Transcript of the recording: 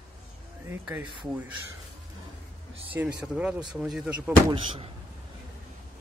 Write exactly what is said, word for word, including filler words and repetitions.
И кайфуешь. семьдесят градусов, но здесь даже побольше.